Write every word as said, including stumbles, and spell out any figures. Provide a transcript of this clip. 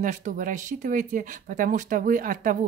На что вы рассчитываете, потому что вы от того,